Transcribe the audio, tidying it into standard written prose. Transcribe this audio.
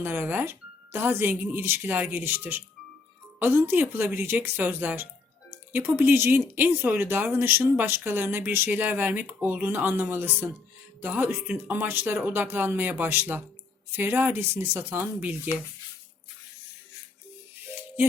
Ver, daha zengin ilişkiler geliştir. Alıntı yapılabilecek sözler. Yapabileceğin en soylu davranışın başkalarına bir şeyler vermek olduğunu anlamalısın. Daha üstün amaçlara odaklanmaya başla. Ferrari'sini satan bilge.